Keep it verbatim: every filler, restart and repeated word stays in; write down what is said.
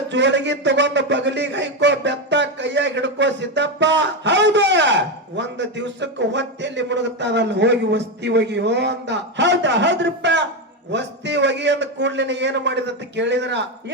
ಜೋಳಿಗೆ ತಗೊಂಡ ಬಗಲಿಗೆ ಹೈಕೋ, ಬೆತ್ತ ಕೈಯಾಗ ಹಿಡ್ಕೋ ಸಿದ್ದಪ್ಪ. ಹೌದು. ಒಂದ್ ದಿವ್ಸಕ್ಕೆ ಹೊತ್ತೆಲ್ಲಿ ಮುಳುಗುತ್ತದಲ್ಲ, ಹೋಗಿ ವಸ್ತಿ ಒಗಿಯೋ ಅಂದ. ಹೌದಾ, ಹೌದ್ರಪ್ಪ. ವಸ್ತಿ ಒಗಿ ಅಂದ ಕೂಡ್ಲೇನೆ ಏನು ಮಾಡಿದಂತ ಕೇಳಿದ್ರ.